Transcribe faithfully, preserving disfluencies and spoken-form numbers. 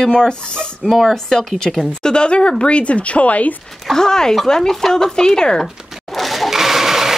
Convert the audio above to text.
More, more silky chickens. So those are her breeds of choice. Guys, let me fill the feeder.